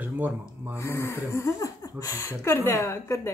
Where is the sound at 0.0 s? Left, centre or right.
Right.